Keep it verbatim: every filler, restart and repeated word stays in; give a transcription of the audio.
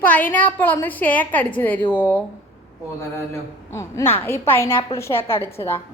Pineapple ഒന്ന് shake അടിച്ചു തരുവോ? ഓ, തരാമല്ലോ. ഉം, എന്നാ ഈ പൈനാപ്പിൾ ഷേക്ക് അടിച്ചതാ.